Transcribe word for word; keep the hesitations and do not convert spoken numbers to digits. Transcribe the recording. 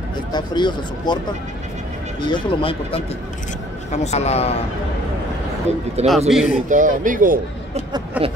Está frío, se soporta. Y eso es lo más importante. Estamos a la... Aquí tenemos un invitado, amigo.